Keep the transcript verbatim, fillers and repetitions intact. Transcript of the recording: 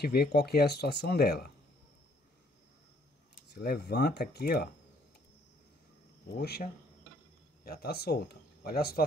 Ver qual que é a situação dela. Você levanta aqui, ó. Puxa, já tá solta. Olha a situação.